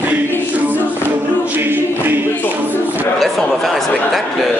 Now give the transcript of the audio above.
Bref, on va faire un spectacle.